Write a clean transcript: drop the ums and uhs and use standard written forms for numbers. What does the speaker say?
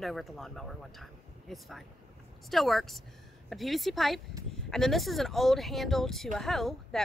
Over at the lawnmower one time. It's fine. Still works. A PVC pipe. And then this is an old handle to a hoe that